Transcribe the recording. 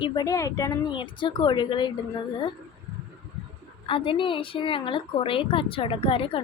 ഇവിടെയായിട്ടാണ് നേർച്ച കോഴികൾ ഇടുന്നത്. അതിനുശേഷം ഞങ്ങൾ കുറേ കച്ചവടക്കാരെ കണ്ടു.